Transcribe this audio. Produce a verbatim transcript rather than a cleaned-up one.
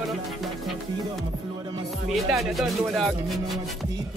Be done, you don't know, dog.